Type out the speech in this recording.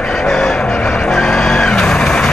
(no speech)